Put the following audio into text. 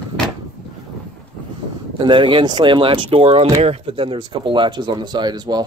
And then again, slam latch door on there, but then there's a couple latches on the side as well.